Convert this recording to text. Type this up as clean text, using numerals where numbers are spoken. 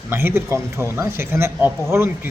নাহিদের কণ্ঠও না, সেখানে অপহরণকৃত।